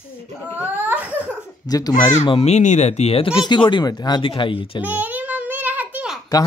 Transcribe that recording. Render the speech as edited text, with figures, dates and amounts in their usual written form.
जब तुम्हारी मम्मी नहीं रहती है तो किसकी गोदी में? हाँ दिखाइए, चलिए। मेरी मम्मी रहती है। कहाँ?